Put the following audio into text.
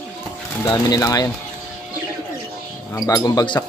Ang dami nila ngayon. Mga bagong bagsak.